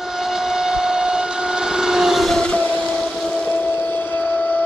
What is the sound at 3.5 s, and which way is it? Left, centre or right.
Boat, left.